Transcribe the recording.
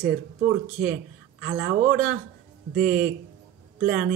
Porque a la hora de planear.